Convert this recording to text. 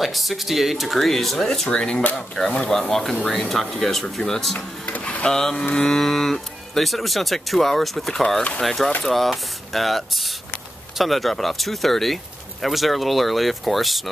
Like 68 degrees, and it's raining, but I don't care. I'm gonna go out and walk in the rain, talk to you guys for a few minutes. They said it was gonna take 2 hours with the car, and I dropped it off at, what time did I drop it off? 2:30. I was there a little early, of course, no